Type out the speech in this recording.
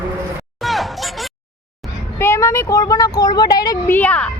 প্রেম আমি করব না, করব ডাইরেক্ট বিয়া।